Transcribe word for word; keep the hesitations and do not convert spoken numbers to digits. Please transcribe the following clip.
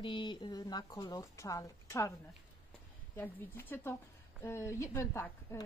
Na kolor czarny. Jak widzicie, to jeden tak.